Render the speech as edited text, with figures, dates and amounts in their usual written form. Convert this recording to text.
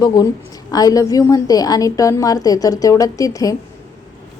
बघून "I love you" म्हणते आणि टर्न मारते, तर तेवढ्यात तिथे.